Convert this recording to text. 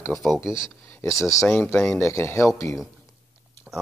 Of focus. It's the same thing that can help you.